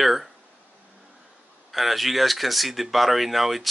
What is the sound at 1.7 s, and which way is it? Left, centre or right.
Speech, centre.